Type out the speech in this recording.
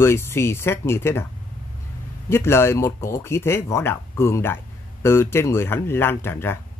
Ngươi suy xét như thế nào? Dứt lời, một cổ khí thế võ đạo cường đại từ trên người hắn lan tràn ra.